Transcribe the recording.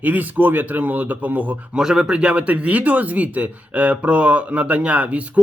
І військові отримували допомогу. Може, ви пред'явите відео звіти про надання військовим?